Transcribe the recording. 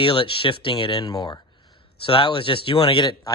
Feel it shifting it in more. So that was just, you want to get it, I